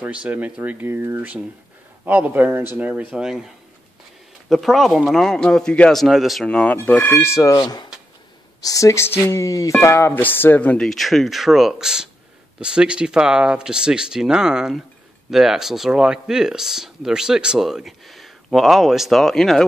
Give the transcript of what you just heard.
373 gears and all the bearings and everything. The problem, and I don't know if you guys know this or not, but these 65 to 72 trucks, the 65 to 69, the axles are like this. They're 6-lug. Well, I always thought, you know,